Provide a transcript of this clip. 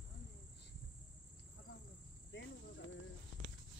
가방 매는 거가.